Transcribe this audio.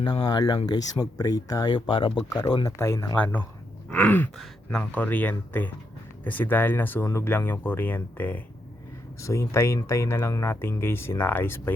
Na nga lang guys, mag-pray tayo para magkaroon na tayo ng ano, ng kuryente. Kasi dahil nasunog lang yung kuryente. So hintay-hintay na lang natin guys, inaayos pa.